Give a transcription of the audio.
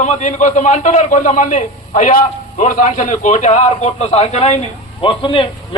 దీనికోసం అంటున్నారు కొంతమంది. అయ్యా రోడ్ శాంక్షన్ 1 కోటి 6 కోట్లు శాంక్షన్ అయింది, వస్తుంది.